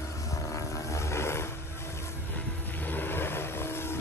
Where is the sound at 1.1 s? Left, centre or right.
Left.